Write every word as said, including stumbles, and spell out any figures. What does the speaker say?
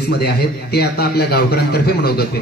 मध्ये आहेत, ते आता आपल्या गावकऱ्यांतर्फे मनोगत.